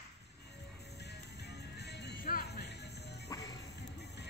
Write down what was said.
You shot me.